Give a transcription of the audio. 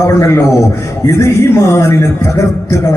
ഉണ്ടല്ലോ, ഇത് ഈമാനിനെ തകർത്ത്.